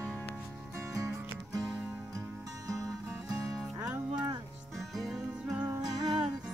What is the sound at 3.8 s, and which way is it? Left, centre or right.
Music, centre.